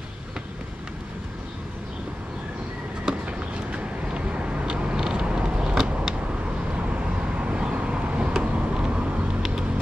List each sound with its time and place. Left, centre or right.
3.1 s vehicle: right